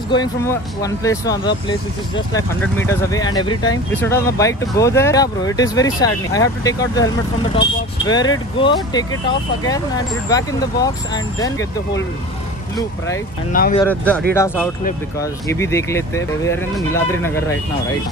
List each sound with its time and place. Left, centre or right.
0.1 s speech: centre
8.1 s speech: centre
10.3 s speech: centre
13.5 s speech: left
13.7 s speech: centre